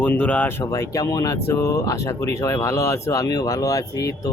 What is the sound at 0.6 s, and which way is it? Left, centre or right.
Speech, left.